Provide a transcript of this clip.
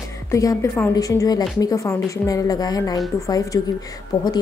तो यहाँ पे फाउंडेशन जो है लैक्मे का फाउंडेशन मैंने लगाया है 925, जो कि बहुत ही।